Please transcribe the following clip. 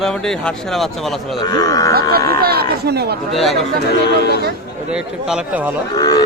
মোটামুটি হাট সেরা বাচ্চা ভালো ছিল দর্শক। বাচ্চা দুটাই আকর্ষণীয় বাচ্চা। দুটাই আকর্ষণীয়। এটা একটু কালারটা ভালো।